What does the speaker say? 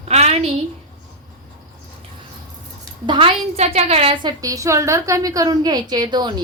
आणि 10 इंचाच्या गळ्यासाठी शोल्डर कमी करून घ्यायचे 2.